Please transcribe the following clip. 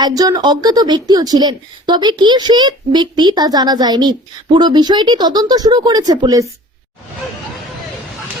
একজন অজ্ঞাত ব্যক্তিও ছিলেন, তবে কি সেই ব্যক্তি তা জানা যায়নি। পুরো বিষয়টি তদন্ত শুরু করেছে পুলিশ।